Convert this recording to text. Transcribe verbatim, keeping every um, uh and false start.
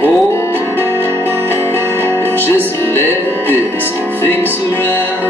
Just let this thing surround.